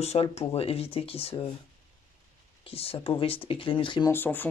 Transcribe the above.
Sol pour éviter qu'il s'appauvrisse et que les nutriments s'enfoncent.